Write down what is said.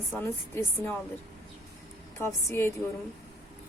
İnsanın stresini alır. Tavsiye ediyorum.